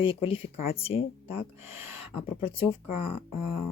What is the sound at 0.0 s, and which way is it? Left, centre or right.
Speech, centre.